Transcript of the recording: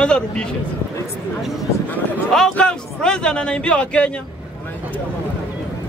Anaweza rudisha. How comes president anaimbia Wakenya?